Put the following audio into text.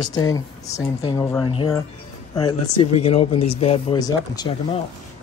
Interesting. Same thing over on here. All right, let's see if we can open these bad boys up and check them out.